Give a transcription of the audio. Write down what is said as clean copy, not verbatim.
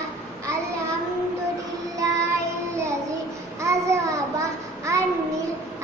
അൽഹംദുലില്ലാഹില്ലസി അസ്ഹബ അന്നിൽ.